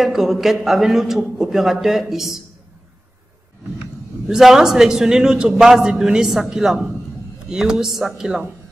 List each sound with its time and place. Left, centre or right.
0.0 s a man's voice: centre
4.3 s a man's voice: centre